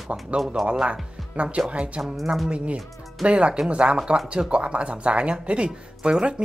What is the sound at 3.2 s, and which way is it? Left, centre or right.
Speech, right.